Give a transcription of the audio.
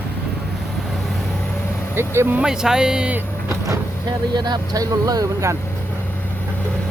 XM ไม่ใช้ carrier นะครับ ใช้ roller เหมือนกัน